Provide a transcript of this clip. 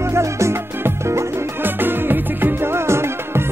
قلبي وعليك ربي تكلم.